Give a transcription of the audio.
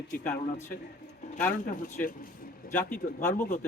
একটি কারণ আছে। কারণটা হচ্ছে জাতি ধর্মগত।